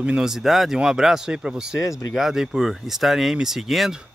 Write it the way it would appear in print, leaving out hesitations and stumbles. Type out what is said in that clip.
Luminosidade. Um abraço aí para vocês, obrigado aí por estarem aí me seguindo.